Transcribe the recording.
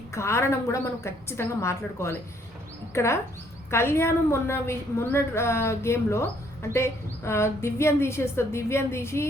కారణం కూడా మనం ఖచ్చితంగా మాట్లాడుకోవాలి. ఇక్కడ కళ్యాణ్ మొన్న గేమ్లో అంటే దివ్యని తీసి.